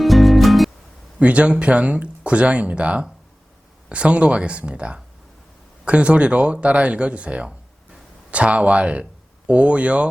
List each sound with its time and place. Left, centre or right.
0.0 s music: centre
1.2 s speech: right